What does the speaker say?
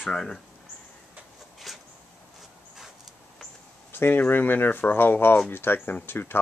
Shredder. Plenty of room in there for a whole hog. You take them two